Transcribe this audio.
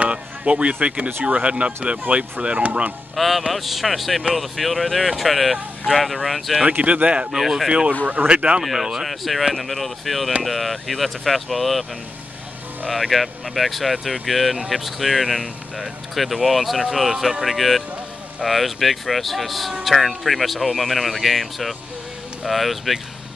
What were you thinking as you were heading up to that plate for that home run? I was just trying to stay middle of the field right there, try to drive the runs in. I think you did that, middle of the field and right down the middle. I was trying to stay right in the middle of the field, and he left the fastball up, and I got my backside through good, and hips cleared, and cleared the wall in center field. It felt pretty good. It was big for us because it turned pretty much the whole momentum of the game, so it was a big,